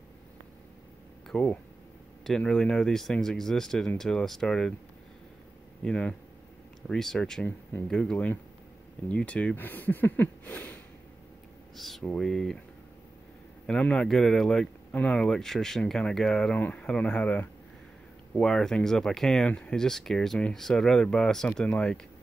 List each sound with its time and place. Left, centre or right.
1.3 s speech: centre
5.8 s speech: centre
11.7 s speech: centre
13.7 s speech: centre
14.9 s speech: centre
15.2 s speech: centre